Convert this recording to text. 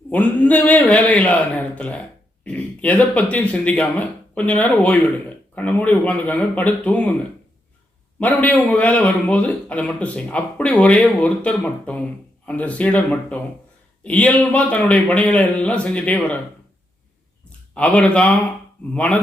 ஒன்றுமே வேலை இல்லாத நேரத்தில் எதை பற்றியும் சிந்திக்காமல் கொஞ்ச நேரம் ஓய்வெடுங்க. கண்ணை மூடி உட்காந்துக்காங்க, படுத்து தூங்குங்க. மறுபடியும் உங்கள் வேலை வரும்போது அதை மட்டும் செய்யுங்க. அப்படி ஒரே ஒருத்தர் மட்டும், அந்த சீடர் மட்டும் இயல்பாக தன்னுடைய பணிகளை எல்லாம் செஞ்சுட்டே வர்றார். அவர் தான் மனதை.